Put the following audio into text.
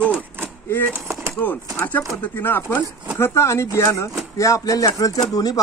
2 1 2 अशा पद्धतीनं आपण खत आणि बियाणं या आपल्या लॅटरलच्या दोन्ही.